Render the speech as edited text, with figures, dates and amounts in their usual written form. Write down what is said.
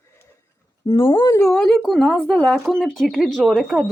Ну, Льолік у нас далеко не втік від Жорика.